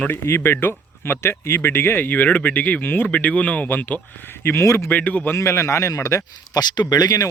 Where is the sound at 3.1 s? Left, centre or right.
Left.